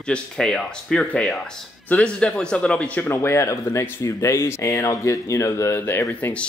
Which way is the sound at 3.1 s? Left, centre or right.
Left.